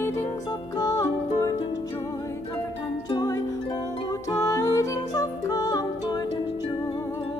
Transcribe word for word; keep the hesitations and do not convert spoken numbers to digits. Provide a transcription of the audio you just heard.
Tidings of comfort and joy, comfort and joy, oh, tidings of comfort and joy.